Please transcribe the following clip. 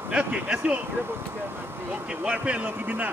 Ok, èske w. Ok, w al peye l nan tribinal.